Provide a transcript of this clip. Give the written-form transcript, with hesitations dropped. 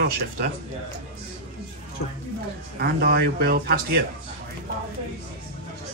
Shifter. And I will pass to you.